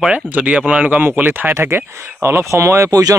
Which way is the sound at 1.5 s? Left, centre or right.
Right.